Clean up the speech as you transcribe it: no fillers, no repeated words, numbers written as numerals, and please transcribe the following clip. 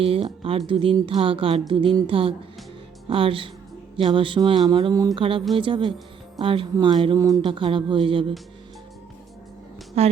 আর দুদিন থাক, আর দুদিন থাক, আর যাওয়ার সময় আমারও মন খারাপ হয়ে যাবে আর মায়েরও মনটা খারাপ হয়ে যাবে। আর।